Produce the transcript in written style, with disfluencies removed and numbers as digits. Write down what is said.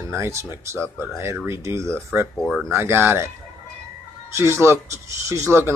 Nights mixed up, but I had to redo the fretboard, and I got it. She's looking